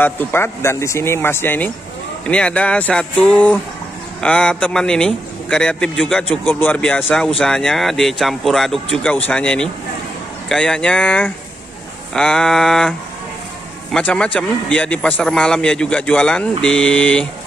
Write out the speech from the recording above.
Ketupat. Dan di sini masnya ini ada satu teman ini kreatif juga, cukup luar biasa usahanya, dicampur aduk juga usahanya ini. Kayaknya macam-macam dia di pasar malam ya juga jualan di.